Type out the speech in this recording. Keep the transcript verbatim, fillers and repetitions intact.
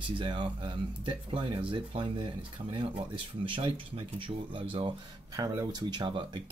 This is our um, depth plane, our Z plane there, and it's coming out like this from the shape, just making sure that those are parallel to each other.